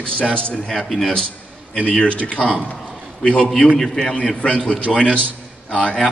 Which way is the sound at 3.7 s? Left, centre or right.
Centre.